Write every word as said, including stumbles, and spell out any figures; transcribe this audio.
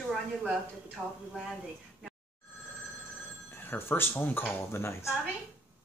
Door on your left at the top of the landing. Now, Her first phone call of the night. Bobby?